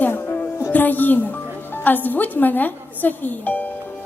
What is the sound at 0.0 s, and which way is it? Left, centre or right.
Music, left.